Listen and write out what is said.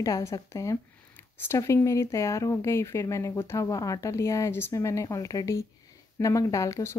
डाल सकते हैं। स्टफिंग मेरी तैयार हो गई। फिर मैंने गुथा हुआ आटा लिया है जिसमें मैंने ऑलरेडी नमक डाल के उसको